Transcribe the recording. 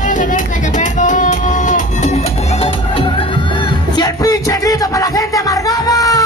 ¡Y el pinche grito para la gente amargada!